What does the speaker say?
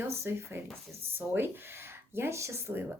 Soy feliz. Soy. Я щаслива.